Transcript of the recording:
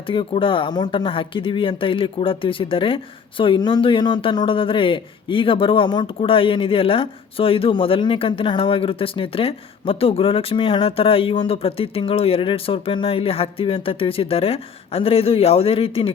ಖಾತೆಗೆ ಕೂಡ ಅಮೌಂಟನ್ನು ಹಾಕಿದ್ದೀವಿ ಅಂತ ಇಲ್ಲಿ ಕೂಡ ತಿಳಿಸಿದ್ದಾರೆ. ಸೊ ಇನ್ನೊಂದು ಏನು ಅಂತ ನೋಡೋದಾದರೆ, ಈಗ ಬರುವ ಅಮೌಂಟ್ ಕೂಡ ಏನಿದೆಯಲ್ಲ, ಸೊ ಇದು ಮೊದಲನೇ ಕಂತಿನ ಹಣವಾಗಿರುತ್ತೆ ಸ್ನೇಹಿತರೆ. ಮತ್ತು ಗೃಹಲಕ್ಷ್ಮಿ ಹಣ ಥರ ಈ ಒಂದು ಪ್ರತಿ ತಿಂಗಳು 2-2 ಸಾವಿರ ರೂಪಾಯಿಯನ್ನ ಇಲ್ಲಿ ಹಾಕ್ತೀವಿ ಅಂತ ತಿಳಿಸಿದ್ದಾರೆ. ಅಂದರೆ ಇದು ಯಾವುದೇ ರೀತಿ.